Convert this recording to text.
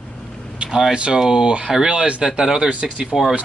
All right, so I realized that that other 64 I was